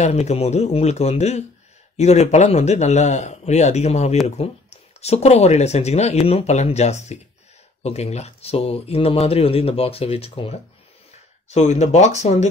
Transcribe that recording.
ஆரம்பிக்கும் போது உங்களுக்கு வந்து இதோடைய பலன் வந்து நல்லா அதிகமாகவே இருக்கும். சுக்கிர ஹோரையில் செஞ்சிங்கன்னா இன்னும் பலன் ஜாஸ்தி. ஓகேங்களா? ஸோ இந்த மாதிரி வந்து இந்த பாக்ஸை வச்சுக்கோங்க. ஸோ இந்த பாக்ஸ் வந்து